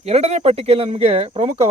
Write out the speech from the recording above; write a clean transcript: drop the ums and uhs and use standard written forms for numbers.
ಎರಡನೇ ಪಟ್ಟಿಕೆಯಲ್ಲಿ ನಮಗೆ ಪ್ರಮುಖ.